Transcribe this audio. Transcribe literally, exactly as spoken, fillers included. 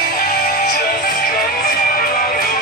Just come down.